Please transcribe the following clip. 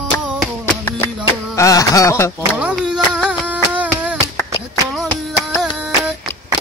La vida, toda la vida es, toda la vida es.